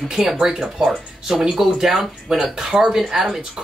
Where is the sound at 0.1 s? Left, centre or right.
Centre.